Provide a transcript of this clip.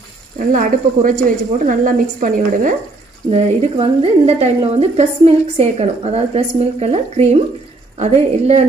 நல்லா அடுப்பை குறைச்சி வச்சு போட்டு நல்லா மிக்ஸ் பண்ணி விடுங்க. இந்த இதுக்கு வந்து இந்த டைமில் வந்து ஃப்ரெஷ் மில்க் சேர்க்கணும். அதாவது ஃப்ரெஷ் மில்கெல்லாம் க்ரீம் அது இல்லைன்னு.